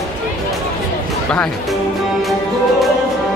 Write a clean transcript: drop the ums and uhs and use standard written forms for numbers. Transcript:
Bang.